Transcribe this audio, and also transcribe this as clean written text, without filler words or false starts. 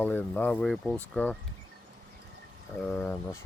На виповзках. На що